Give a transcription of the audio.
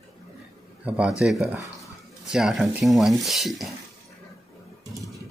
要把这个加上钉丸器。